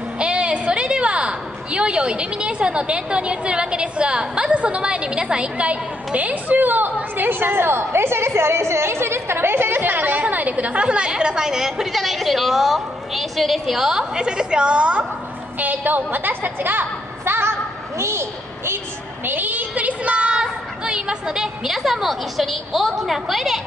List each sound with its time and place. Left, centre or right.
0.2 s a woman's voice: centre
15.6 s a woman's voice: right
17.2 s a sound: right
19.2 s a woman's voice: right; by 23.6 s centre